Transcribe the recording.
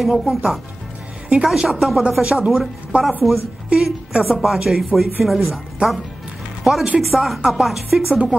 Ao contato. Encaixe a tampa da fechadura, parafuse e essa parte aí foi finalizada, tá? Hora de fixar a parte fixa do